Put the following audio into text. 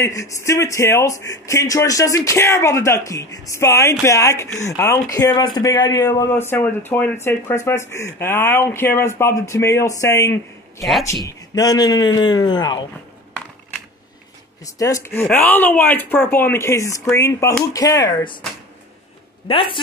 Stupid Tails. King George doesn't care about the ducky. Spine back. I don't care about the big idea logo saying with the toy that saved Christmas. And I don't care about Bob the Tomato saying catchy. No, no, no, no, no, no, no. This disc. I don't know why it's purple on the case is green, but who cares? That's